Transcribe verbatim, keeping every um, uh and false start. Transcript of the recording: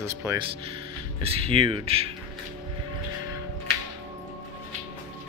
This place is huge.